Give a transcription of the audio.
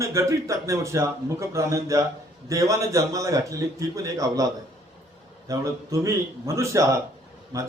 गटरीत टाकण्यापेक्षा मुखप्राणायाम द्या. देवाने जन्माला घातलेली ती पण एक अवलाद आहे. त्यामुळे तुम्ही मनुष्य आहात. माझं.